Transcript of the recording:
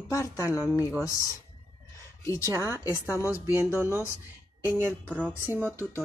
Compártanlo, amigos. Y ya estamos viéndonos en el próximo tutorial.